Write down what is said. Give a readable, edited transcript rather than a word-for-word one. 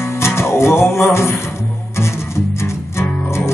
A woman.